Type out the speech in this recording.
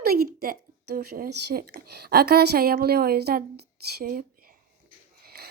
Da gitti. Dur şey. Arkadaşlar yapılıyor, o yüzden şey.